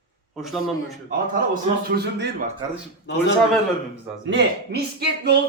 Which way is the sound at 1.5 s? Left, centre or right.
Right.